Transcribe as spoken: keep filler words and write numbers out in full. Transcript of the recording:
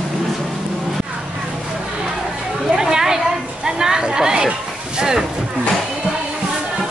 บรรยายนั่นนะ ไก่ปากเป็ด เออ อืม